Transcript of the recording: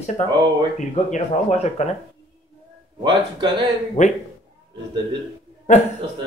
Ici, hein? Oh, oui. Puis le gars qui reste en haut, ouais, je le connais. Ouais, tu le connais, lui? Oui. Chris David. Ça, c'est